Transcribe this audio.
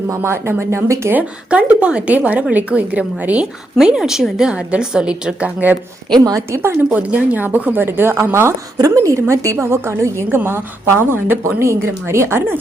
மாமா, நம்ம நம்பிக்கை கண்டிப்பா அத்தையை வரவழைக்கும்ங்கிற மாதிரி மீனாட்சி வந்து ஆறுதல் சொல்லிட்டு இருக்காங்க. ஏமா தீபான்னு போதுதான் ஞாபகம் வருது. ஆமா ரொம்ப நேரமா தீபாவை காணும், எங்கம்மா பாவம் அந்த பொண்ணுங்கிற மாதிரி.